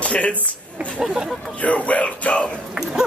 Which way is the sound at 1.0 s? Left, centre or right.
Centre.